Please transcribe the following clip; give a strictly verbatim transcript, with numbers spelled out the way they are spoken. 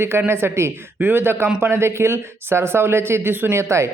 करण्यासाठी विविध कंपन्या देखील सरसावल्याचे दिसून येत आहे.